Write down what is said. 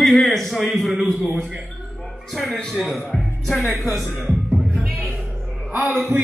Harris, it's on you for the new school. What you got? Turn that shit up. Turn that cussing up. All the queens.